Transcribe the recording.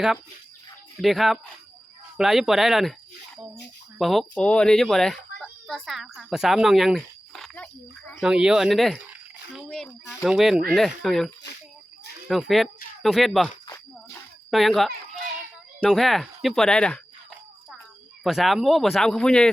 ครับ สวัสดีครับ เวลาอยู่ ป.ใดแล้วนี่ ป.6 ป.6 โอ้ อันนี้อยู่ ป.ใด ป.3 ค่ะ ป.3 น้องหยังนี่ น้องอิ๋วค่ะ น้องอิ๋ว อันนี้เด้ น้องเว้นครับ น้องเว้น อันนี้น้องหยัง น้องเฟส น้องเฟสบ่ น้องหยังเกาะ น้องแพร อยู่ ป.ใดน่ะ 3 ป.3 โอ้ ป.3 คือผู้ใหญ่